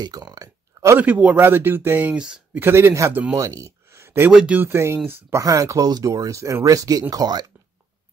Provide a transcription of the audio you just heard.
On. Other people would rather do things because they didn't have the money. They would do things behind closed doors and risk getting caught.